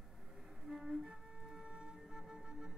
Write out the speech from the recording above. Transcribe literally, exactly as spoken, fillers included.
(no speech)